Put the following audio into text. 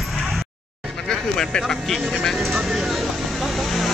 มันก็คือเหมือนเป็ดปักกิ่งใช่ไหม?